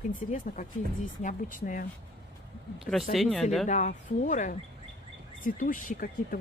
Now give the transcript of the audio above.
Интересно, какие здесь необычные растения, да? Да, флоры, цветущие какие-то.